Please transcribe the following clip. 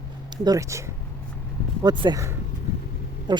До речі, оце.